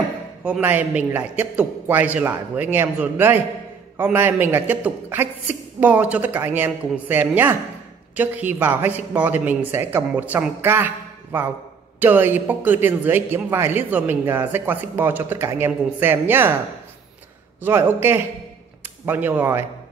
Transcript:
Hôm nay mình lại tiếp tục quay trở lại với anh em rồi đây. Hôm nay mình lại tiếp tục hack xích bo cho tất cả anh em cùng xem nhá. Trước khi vào hack xích bo thì mình sẽ cầm 100k vào chơi poker trên dưới kiếm vài lít rồi mình sẽ qua xích bo cho tất cả anh em cùng xem nhá. Rồi ok, bao nhiêu rồi?